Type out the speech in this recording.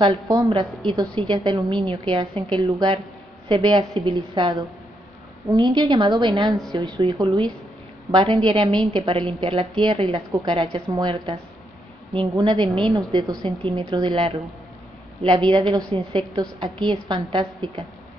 Alfombras y dos sillas de aluminio que hacen que el lugar se vea civilizado. Un indio llamado Venancio y su hijo Luis barren diariamente para limpiar la tierra y las cucarachas muertas, ninguna de menos de 2 centímetros de largo. La vida de los insectos aquí es fantástica.